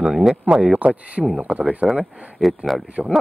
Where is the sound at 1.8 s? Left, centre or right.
Centre.